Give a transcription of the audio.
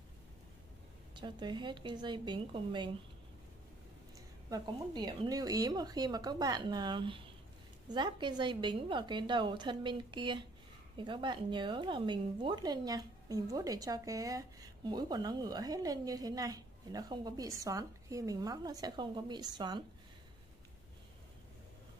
Cho tới hết cái dây bính của mình. Và có một điểm lưu ý mà khi mà các bạn giáp cái dây bính vào cái đầu thân bên kia thì các bạn nhớ là mình vuốt lên nha, mình vuốt để cho cái mũi của nó ngửa hết lên như thế này để nó không có bị xoắn, khi mình móc nó sẽ không có bị xoắn.